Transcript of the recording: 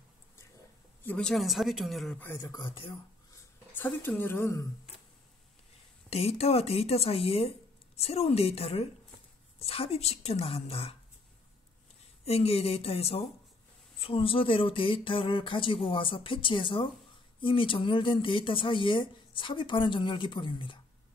이번 시간에는 삽입 정렬을 봐야 될 것 같아요. 삽입 정렬은 데이터와 데이터 사이에 새로운 데이터를 삽입시켜 나간다. n개의 데이터에서 순서대로 데이터를 가지고 와서 fetch해서 이미 정렬된 데이터 사이에 삽입하는 정렬 기법입니다.